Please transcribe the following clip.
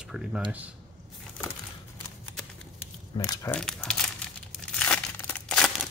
Pretty nice. Next pack.